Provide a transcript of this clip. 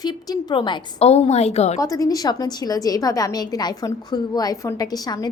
15 Pro Max. Oh my God, কতদিনের স্বপ্ন ছিল যে এভাবে আমি একদিন আইফোন খুলবো, আইফোনটাকে সামনে।